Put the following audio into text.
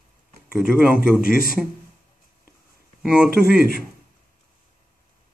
Que eu digo não, que eu disse no outro vídeo.